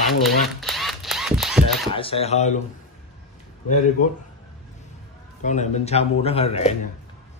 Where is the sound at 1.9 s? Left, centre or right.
Centre.